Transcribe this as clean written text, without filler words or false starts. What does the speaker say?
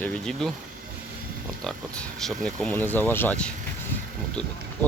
Я відійду. Отак от, щоб нікому не заважати. Бо тут.